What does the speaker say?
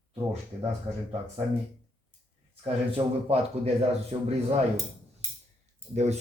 Трошки, да, скажімо так, самі, скажімо, в цьому випадку, де я зараз все обрізаю, де ось.